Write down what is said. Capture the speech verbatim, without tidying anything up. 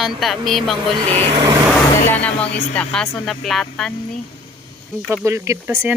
Anta mi manguli. Dala na mong isda kaso na platan ni. Pabulkit pa siya.